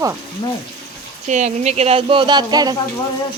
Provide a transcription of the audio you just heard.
નહીં. છે, મેં કીધું બહુ દાંત કાઢે. વરસાદ વરસે.